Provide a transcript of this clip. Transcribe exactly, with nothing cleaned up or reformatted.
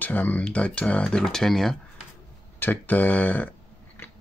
Um, that uh, the Rutenia. Take the.